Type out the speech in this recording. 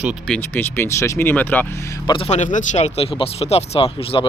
Przód 5, 5, 5, 6 mm. Bardzo fajne wnętrze, ale tutaj chyba sprzedawca już zabrał.